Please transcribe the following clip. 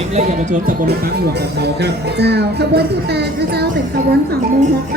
และเยาวชนตำบลลำปางหลวงของเราครับ เจ้าขบวนที่8นะเจ้าเป็นขบวนของหมู่6